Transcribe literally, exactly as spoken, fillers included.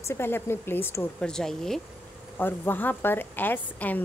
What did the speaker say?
सबसे पहले अपने प्ले स्टोर पर जाइए और वहाँ पर एस एम।